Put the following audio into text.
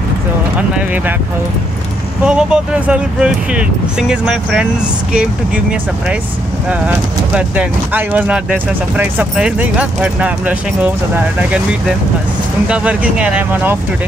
So on my way back home for my birthday celebration. Thing is, my friends came to give me a surprise, but then I was not there, so surprise, surprise nahi hua. But now I'm rushing home so that I can meet them. Unka working and I'm on off today.